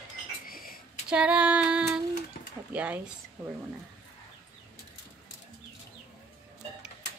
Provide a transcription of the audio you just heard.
Charan! At guys, cover mo na.